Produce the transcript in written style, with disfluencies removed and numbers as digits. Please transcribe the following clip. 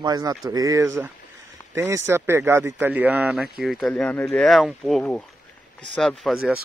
Mais natureza. Tem essa pegada italiana, que o italiano ele é um povo que sabe fazer as